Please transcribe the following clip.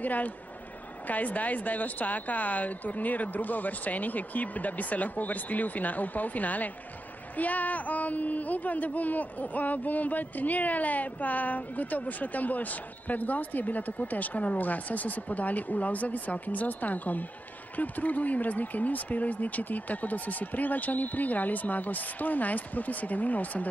Igrali. Kaj zdaj? Zdaj vas čaka turnir drugouvrščenih ekip, da bi se lahko uvrstili v polfinale? Ja, upam, da bomo bolj trenirale, pa gotovo bo šlo tam boljše. Pred gosti je bila tako težka naloga, saj so se podali v lov za visokim zaostankom. Kljub trudu jim razlike ni uspelo izničiti, tako da so si Prevaljčani priigrali zmago s 111 proti 87.